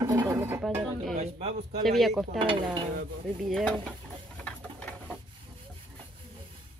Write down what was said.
Lo que pasa es que se había cortado el video.